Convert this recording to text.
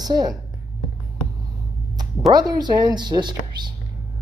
Sin. Brothers and sisters,